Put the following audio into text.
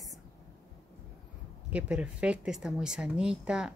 Qué perfecta, está muy sanita.